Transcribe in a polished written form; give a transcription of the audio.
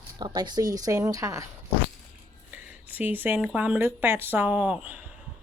ต่อไป4เซนค่ะ4เซนความลึก8ศอก